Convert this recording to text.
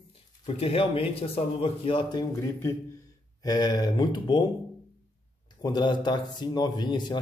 Porque realmente essa luva aqui ela tem um grip muito bom quando ela está assim novinha, assim, ela